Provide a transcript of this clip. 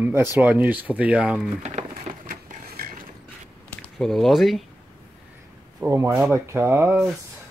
That's what I use for the Losi. For all my other cars,